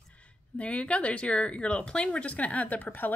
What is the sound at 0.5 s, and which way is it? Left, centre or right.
Speech, left.